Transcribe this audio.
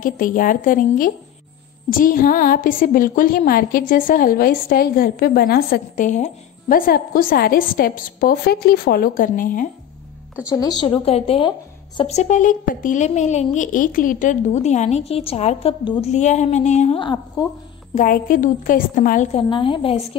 के तैयार करेंगे। जी हाँ, आप इसे बिल्कुल ही मार्केट जैसा हलवाई स्टाइल घर पे बना सकते हैं। बस आपको सारे steps perfectly follow करने हैं। तो चलिए शुरू करते हैं। सबसे पहले एक पतीले में लेंगे 1 लीटर दूध, यानी कि 4 कप दूध लिया है मैंने यहाँ। आपको गाय के दूध का इस्तेमाल करना है, भैंस के।